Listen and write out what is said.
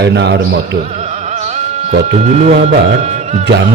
আয়নার মতো, কতগুলো আবার।